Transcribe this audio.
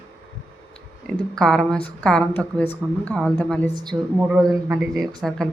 ఇది కారం తక్కువ వేసుకున్నాం. కావాలంటే మళ్ళీ 3 రోజులు మళ్ళీ ఒకసారి.